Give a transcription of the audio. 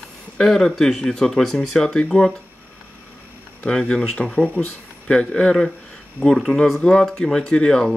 Эра, 1980 год. Так, где наш там фокус? 5 эра. Гурт у нас гладкий, материал.